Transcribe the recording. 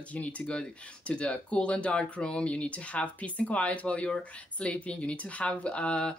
You need to go to the cool and dark room. You need to have peace and quiet while you're sleeping. You need to have